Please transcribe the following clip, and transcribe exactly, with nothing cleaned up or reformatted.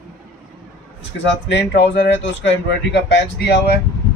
इसके साथ plane trouser है तो उसका एम्ब्रॉयडरी का पैच दिया हुआ है।